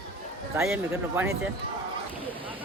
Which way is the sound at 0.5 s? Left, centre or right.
Centre.